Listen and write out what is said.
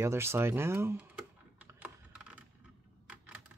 The other side now.